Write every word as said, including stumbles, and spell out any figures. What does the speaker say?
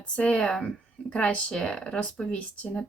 Це краще розповість.